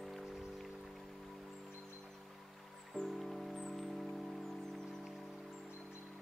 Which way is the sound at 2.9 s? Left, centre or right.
Centre.